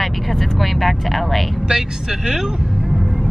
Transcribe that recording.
Because it's going back to LA. Thanks to who?